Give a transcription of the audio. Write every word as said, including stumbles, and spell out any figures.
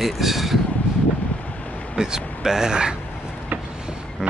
It's, it's bare. And